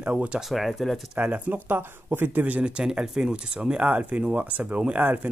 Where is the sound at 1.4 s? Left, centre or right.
Right.